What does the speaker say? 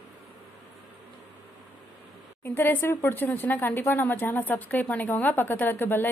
இந்த ரெசிபி பிடிச்சிருந்துச்சுன்னா கண்டிப்பாக நம்ம சேனலை சப்ஸ்கிரைப் பண்ணிக்கோங்க. பக்கத்தில் இருக்க பெல்